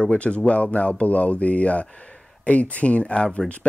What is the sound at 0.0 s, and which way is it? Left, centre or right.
Speech, left.